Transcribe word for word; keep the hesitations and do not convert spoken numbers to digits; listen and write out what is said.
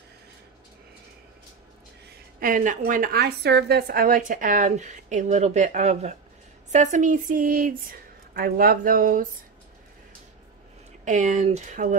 And when I serve this, I like to add a little bit of sesame seeds. I love those. And a little